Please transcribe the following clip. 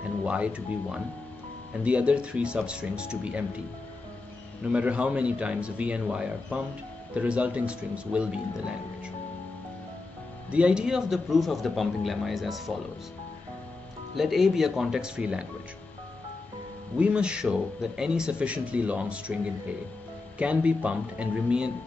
And Y to be 1, and the other three substrings to be empty. No matter how many times V and Y are pumped, the resulting strings will be in the language. The idea of the proof of the pumping lemma is as follows. Let A be a context-free language. We must show that any sufficiently long string in A can be pumped and remain